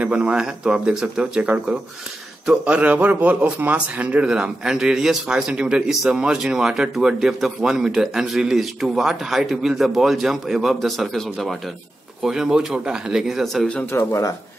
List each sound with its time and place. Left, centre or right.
0.0 s a man's voice: right
0.4 s a man's voice: centre
2.8 s a man's voice: right; by 13.7 s centre
13.9 s speech: left